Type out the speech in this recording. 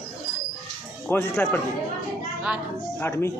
कौन सी क्लास पढ़ती? आठवीं।